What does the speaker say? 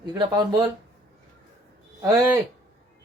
इकडं पाहून बोल. अय.